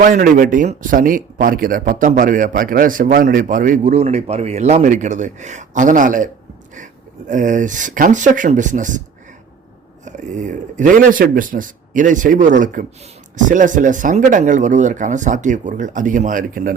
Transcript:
செவ்வாயினுடைய வீட்டையும் சனி பார்க்கிறார், 10ஆம் பார்வையாக பார்க்கிறார். செவ்வாயினுடைய பார்வை, குருவினுடைய பார்வை எல்லாம் இருக்கிறது. அதனால் construction business, real estate business இதை செய்பவர்களுக்கு சில சில சங்கடங்கள் வருவதற்கான சாத்தியக்கூறுகள் அதிகமாக இருக்கின்றன.